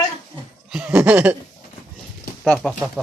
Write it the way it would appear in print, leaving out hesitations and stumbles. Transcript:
Bak bak bak bak.